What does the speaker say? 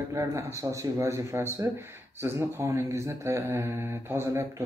Buyraklarning asosiy vazifasi sizni qoningizni tozalab.